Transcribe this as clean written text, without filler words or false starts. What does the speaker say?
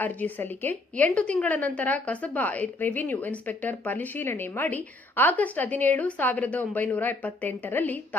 ಅರ್ಜಿ ಸಲ್ಲಿಕೆ. 8 ತಿಂಗಳ ನಂತರ ಕಸಬಾ ರೆವಿನ್ಯೂ ಇನ್ಸ್ಪೆಕ್ಟರ್ ಪರಿಶೀಲನೆ ಮಾಡಿ ಆಗಸ್ಟ್ 17, 1978ರಲ್ಲಿ.